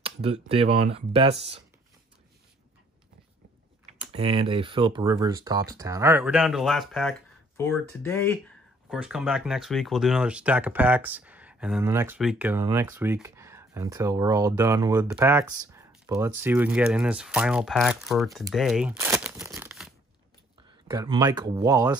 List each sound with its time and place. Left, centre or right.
0.0 s speech: right
4.2 s speech: right; by 8.4 s centre
8.9 s speech: centre
18.5 s crumpling: centre
20.9 s speech: centre